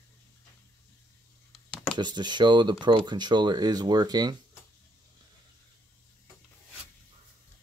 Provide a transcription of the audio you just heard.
Just to show the Pro Controller is working.